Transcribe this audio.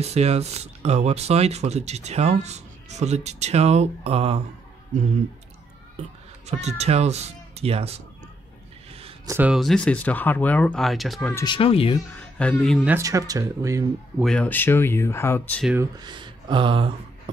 Website for the details. For details, yes. So this is the hardware I just want to show you, and in next chapter we will show you how to.